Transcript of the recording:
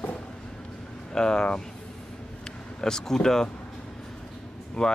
A scooter.